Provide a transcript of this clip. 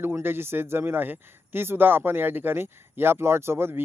गुंठ्याची शेत जमीन आहे, ती सुद्धा आपण या ठिकाणी या प्लॉटसोबत.